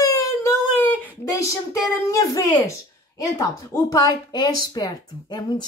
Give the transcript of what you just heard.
é, não é. Deixa-me ter a minha vez. Então, o pai é esperto, é muito